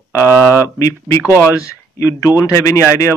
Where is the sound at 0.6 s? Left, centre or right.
Left.